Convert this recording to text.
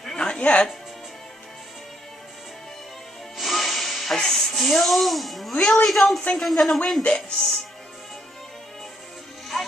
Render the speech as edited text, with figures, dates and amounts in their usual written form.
Not yet. I still really don't think I'm going to win this.